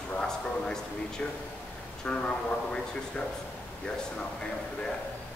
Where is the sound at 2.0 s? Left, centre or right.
Centre.